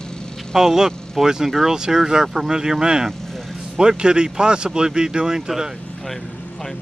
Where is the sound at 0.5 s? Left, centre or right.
Centre.